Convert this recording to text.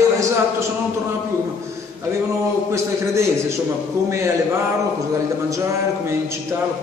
Esatto, se no non tornava più. Avevano queste credenze, insomma, come allevarlo, cosa dargli da mangiare, come incitarlo.